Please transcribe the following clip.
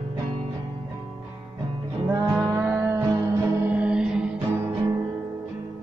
Tonight.